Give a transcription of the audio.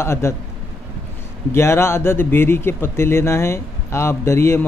अदद 11 अदद बेरी के पत्ते लेना है। आप डरिए।